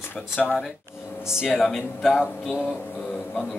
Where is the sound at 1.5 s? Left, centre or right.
Centre.